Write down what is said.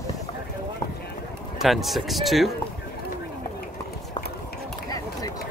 10-6-2.